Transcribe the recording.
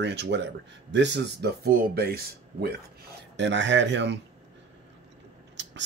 Inch, whatever. This is the full base width. And I had him